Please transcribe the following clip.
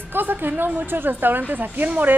Cosa que no muchos restaurantes aquí en Morelia.